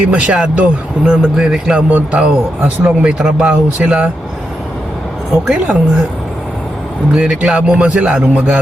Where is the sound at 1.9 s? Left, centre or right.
Right.